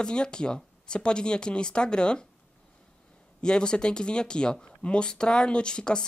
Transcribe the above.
Vir aqui, ó. Você pode vir aqui no Instagram. E aí você tem que vir aqui, ó, mostrar notificação.